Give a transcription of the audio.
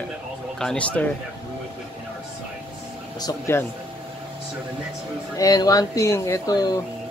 Canister. Pasok dyan. And one thing, ito.